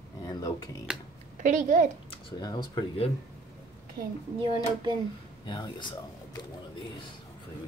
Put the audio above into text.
And Locane. Pretty good. So yeah, that was pretty good. Okay, you want to open? Yeah, I guess I'll open one of these. Hopefully we